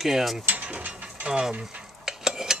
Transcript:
Can.